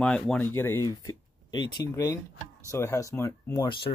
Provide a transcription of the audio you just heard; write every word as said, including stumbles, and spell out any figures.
Might want to get a eighteen grain so it has more more surface.